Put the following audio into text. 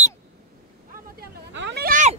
Vamos, Diablo. ¡Vamos, Miguel!